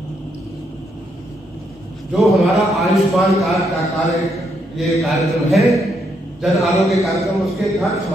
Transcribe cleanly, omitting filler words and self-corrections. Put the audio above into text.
जो हमारा आयुष्मान कार्ड का कार्य ये कार्यक्रम है, जन आरोग्य कार्यक्रम, उसके तहत।